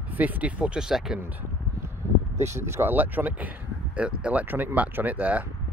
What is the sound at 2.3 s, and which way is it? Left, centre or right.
Speech, right.